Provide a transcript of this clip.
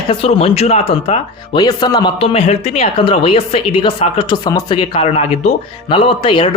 ಹೆಸರು ಮಂಜುನಾಥ್ ಅಂತ. ವಯಸ್ಸನ್ನ ಮತ್ತೊಮ್ಮೆ ಹೇಳ್ತೀನಿ, ಯಾಕಂದ್ರೆ ವಯಸ್ಸೇ ಇದೀಗ ಸಾಕಷ್ಟು ಸಮಸ್ಯೆಗೆ ಕಾರಣ ಆಗಿದ್ದು 42.